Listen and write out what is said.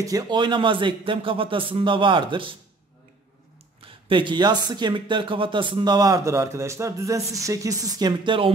Peki oynamaz eklem kafatasında vardır. Peki yassı kemikler kafatasında vardır arkadaşlar. Düzensiz şekilsiz kemikler.